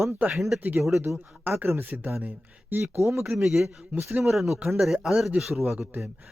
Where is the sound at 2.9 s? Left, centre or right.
Right.